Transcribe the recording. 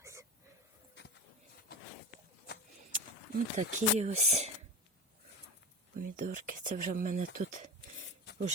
Ось такі ось помідорки. Це вже в мене тут.